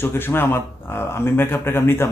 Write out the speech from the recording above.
চোখের সময় আমি makeup take up নিতাম।